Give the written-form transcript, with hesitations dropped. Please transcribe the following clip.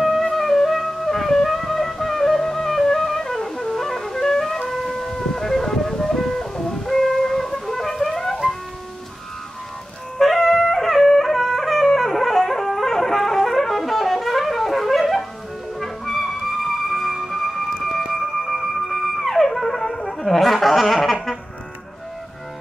(no speech)